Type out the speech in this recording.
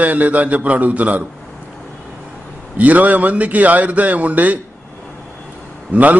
లేదా అని చెప్పి అడుగుతున్నారు. 20 మందికి ఆయుర్దాయం ఉండి నలుగురు.